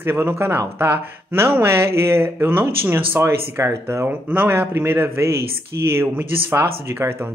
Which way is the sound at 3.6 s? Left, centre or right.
Right.